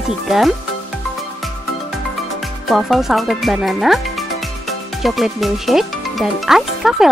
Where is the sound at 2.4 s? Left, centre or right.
Centre.